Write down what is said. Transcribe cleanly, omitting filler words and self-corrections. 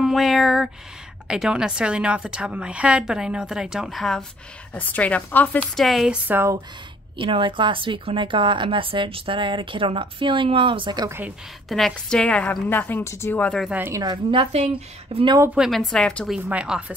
Somewhere. I don't necessarily know off the top of my head, but I know that I don't have a straight up office day. So, you know, like last week when I got a message that I had a kiddo not feeling well, I was like, okay, the next day I have nothing to do other than, you know, I have no appointments that I have to leave my office.